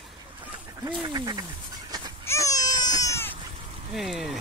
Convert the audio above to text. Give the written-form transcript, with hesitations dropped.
Hey.